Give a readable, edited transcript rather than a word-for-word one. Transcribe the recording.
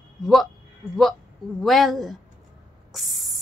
W, W, well. X.